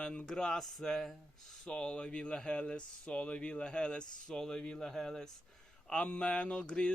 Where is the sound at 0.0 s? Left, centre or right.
Centre.